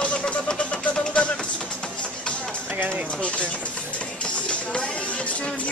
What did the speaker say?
I gotta get closer.